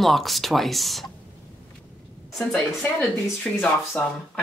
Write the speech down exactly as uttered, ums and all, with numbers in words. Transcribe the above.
Locks twice. Since I sanded these trees off some, I'm